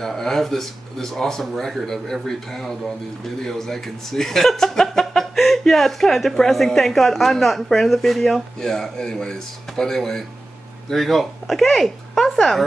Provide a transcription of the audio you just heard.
I have this awesome record of every pound on these videos. I can see it. Yeah, it's kind of depressing. Thank God I'm not in front of the video. Yeah, anyways. But anyway, there you go. Okay, awesome.